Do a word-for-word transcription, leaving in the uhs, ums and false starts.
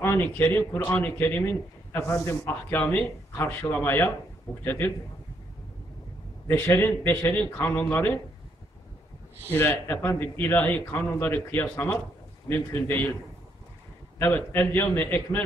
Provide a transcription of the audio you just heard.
Kur'an-ı Kerim, Kur'an-ı Kerim'in efendim ahkamı karşılamaya muktedirdir. Beşerin, beşerin kanunları ile efendim ilahi kanunları kıyaslamak mümkün değildir. Evet, el yevme ekmel.